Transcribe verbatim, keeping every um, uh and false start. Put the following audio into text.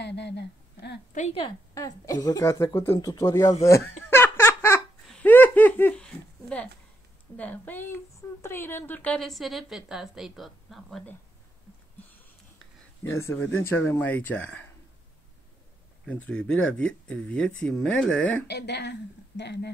Da, da, da. A, păi da, asta. Eu văd că a trecut în tutorial de... Da, da, păi sunt trei rânduri care se repetă, asta e tot la model. Ia să vedem ce avem aici. Pentru iubirea vie- vieții mele. Da, da, da.